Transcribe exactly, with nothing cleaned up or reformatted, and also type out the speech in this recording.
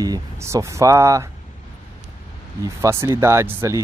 Sofá e facilidades ali.